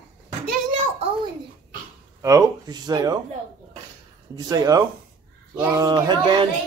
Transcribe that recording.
There's no O in there. O? Did you say O? Did you say O? Yes, headband.